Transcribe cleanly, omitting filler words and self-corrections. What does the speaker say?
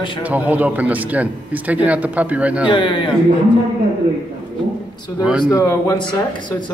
To hold open the skin. He's taking out the puppy right now. Yeah. So there's the one sac, so it's